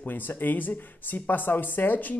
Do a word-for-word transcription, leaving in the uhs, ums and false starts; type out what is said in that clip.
Sequência E S E, se passar os sete.